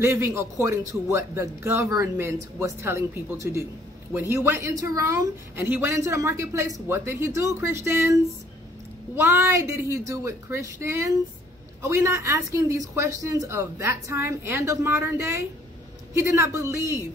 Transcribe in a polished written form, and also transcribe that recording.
Living according to what the government was telling people to do. When he went into Rome and he went into the marketplace, what did he do, Christians? Why did he do it, Christians? Are we not asking these questions of that time and of modern day? He did not believe.